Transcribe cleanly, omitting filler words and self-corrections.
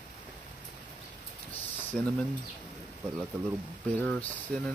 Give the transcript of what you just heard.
Cinnamon, but like a little bitter cinnamon.